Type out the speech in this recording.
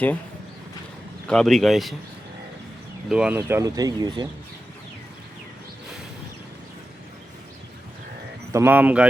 છે, કાબરી ગાય છે. દોવાનું ચાલુ થઈ ગયું છે. તમામ ગાય.